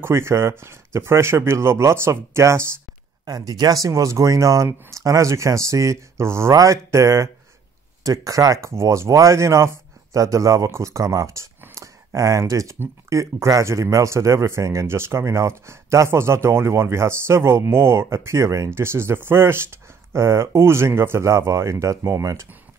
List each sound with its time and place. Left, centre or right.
0.0 s speech: right
3.3 s speech: right